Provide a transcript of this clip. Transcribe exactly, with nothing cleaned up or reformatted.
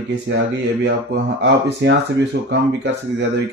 तरीके से आ गई। अभी आपको आप इस यहाँ से भी इसको कम भी कर सकते, ज़्यादा भी।